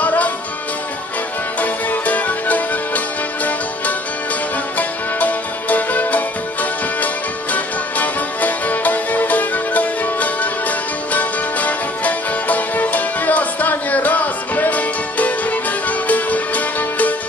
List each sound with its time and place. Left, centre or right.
0.0 s music: left
1.6 s music: left
4.7 s music: left